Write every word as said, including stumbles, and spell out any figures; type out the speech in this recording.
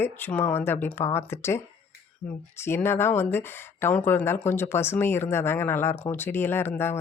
சும்மா வந்து அப்படியே பார்த்துட்டு, என்ன தான் வந்து டவுனுக்குள்ளே இருந்தாலும் கொஞ்சம் பசுமை இருந்தால் தாங்க நல்லாயிருக்கும். செடியெல்லாம் இருந்தால்.